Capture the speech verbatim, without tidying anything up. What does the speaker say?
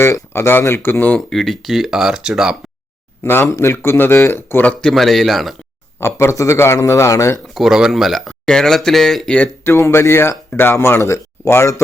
അതാ നിൽക്കുന്നു Idukki arch dam. നാം നിൽക്കുന്നത് കുറത്തിമലയിലാണ്. അപ്പുറത്തത് കാണുന്നതാണ് കുറവൻമല. കേരളത്തിലെ ഏറ്റവും വലിയ ഡാമാണിത്. വാഴത്തോ.